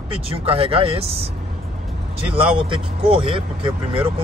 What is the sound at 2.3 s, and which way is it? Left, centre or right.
Speech, centre.